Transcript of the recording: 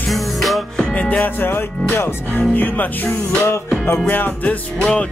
True love, and that's how it goes. You my true love around this world.